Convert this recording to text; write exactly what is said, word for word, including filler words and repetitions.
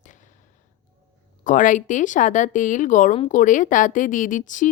কড়াইতে সাদা তেল গরম করে তাতে দিয়ে দিচ্ছি।